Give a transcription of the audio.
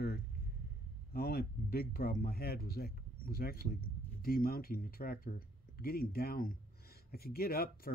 The only big problem I had was actually demounting the tractor, getting down. I could get up